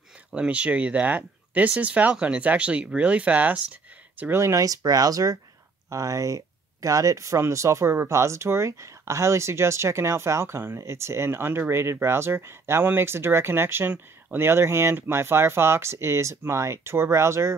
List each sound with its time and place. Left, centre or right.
0.3 s speech: centre
4.3 s speech: right